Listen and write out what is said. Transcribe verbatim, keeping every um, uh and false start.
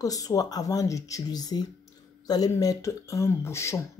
Soit avant d'utiliser, vous allez mettre un bouchon.